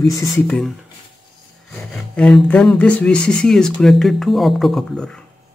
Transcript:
VCC pin, and then this VCC is connected to optocoupler.